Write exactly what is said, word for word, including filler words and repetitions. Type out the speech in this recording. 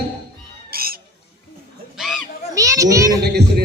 ಮೂರನೇ ನಾಟಕ ಹೆಸರು.